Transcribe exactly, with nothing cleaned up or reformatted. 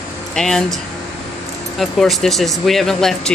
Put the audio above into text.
And, of course, this is, we haven't left yet.